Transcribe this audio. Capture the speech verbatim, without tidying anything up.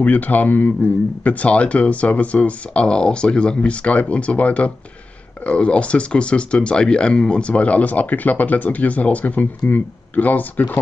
Haben, bezahlte Services, aber auch solche Sachen wie Skype und so weiter. Also auch Cisco Systems, I B M und so weiter, alles abgeklappert. Letztendlich ist herausgefunden, rausgekommen,